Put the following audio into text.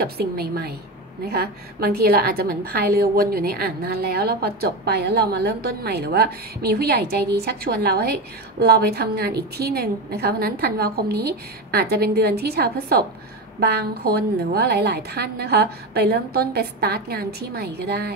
กับสิ่งใหม่ๆนะคะบางทีเราอาจจะเหมือนพายเรือวนอยู่ในอ่างนานแล้วแล้วพอจบไปแล้วเรามาเริ่มต้นใหม่หรือว่ามีผู้ใหญ่ใจดีชักชวนเราให้เราไปทำงานอีกที่หนึ่งนะคะเพราะนั้นธันวาคมนี้อาจจะเป็นเดือนที่ชาวพฤษภบางคนหรือว่าหลายๆท่านนะคะไปเริ่มต้นไปสตาร์ทงานที่ใหม่ก็ได้